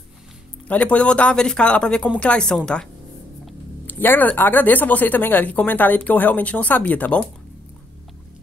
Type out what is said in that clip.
Mas depois eu vou dar uma verificada lá pra ver como que elas são, tá? E agradeço a vocês também, galera, que comentaram aí, porque eu realmente não sabia, tá bom?